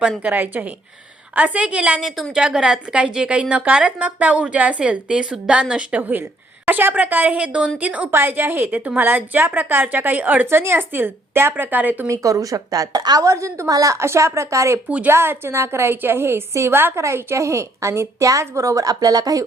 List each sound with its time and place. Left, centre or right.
0.2 s a woman's voice: right
12.0 s a woman's voice: right
14.8 s speech: centre
15.1 s a woman's voice: right